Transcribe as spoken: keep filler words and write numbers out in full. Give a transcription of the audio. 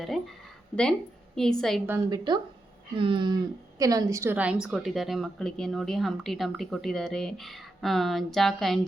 Then ಈ side ಬಂದುಬಿಟ್ಟು ಕೆಲವೊಂದಿಷ್ಟು ರೈಮ್ಸ್ ಕೊಟ್ಟಿದ್ದಾರೆ ಮಕ್ಕಳಿಗೆ. ನೋಡಿ, ಹಂಪ್ಟಿ ಡಂಪ್ಟಿ ಕೊಟ್ಟಿದ್ದಾರೆ, ಜಾಕ್ ಆ್ಯಂಡ್.